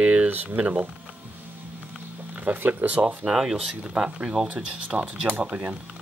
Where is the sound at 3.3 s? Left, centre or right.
Centre.